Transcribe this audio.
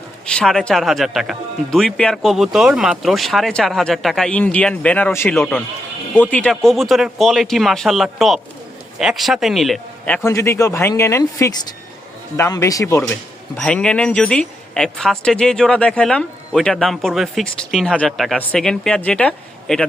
4500 টাকা। দুই পেয়ার কবুতর মাত্র 4500 টাকা, ইন্ডিয়ান বেনারসি লোটন। প্রতিটা কবুতরের কোয়ালিটি মাশাল্লাহ টপ। একসাথে নিলে, এখন যদি কেউ ভাঙ্গে নেন ফিক্সড দাম বেশি পড়বে। ভাঙ্গে নেন যদি, এক ফার্স্টে যে জোড়া দেখাইলাম ওইটার দাম পড়বে ফিক্সড 3000 টাকা। সেকেন্ড পেয়ার যেটা, এটা।